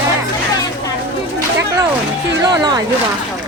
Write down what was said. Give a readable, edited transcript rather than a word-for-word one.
จักโล 4 โล 100 อยู่บ่